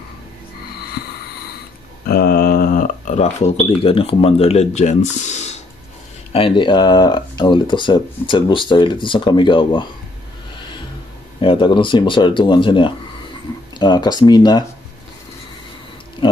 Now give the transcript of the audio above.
Raffle ko liga ng Commander Legends. Ay, hindi, ano ulit to, set booster ulit sa Kamigawa. Kaya tago si Musar tungan siya. Kasmina.